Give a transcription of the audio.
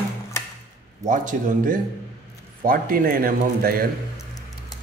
Watch இது வந்து 49 mm dial.